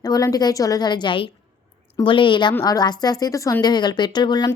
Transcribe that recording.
বললাম ঠিক আছে চলো তাহলে যাই বলে এলাম। আর আস্তে আস্তেই তো সন্ধে হয়ে গেল, পেট্রোল ভরলাম।